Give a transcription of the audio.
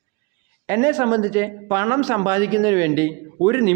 എന്നെ സംബന്ധിച്ച് പണം സമ്പാദിക്കുന്നതിന് വേണ്ടി ഒരു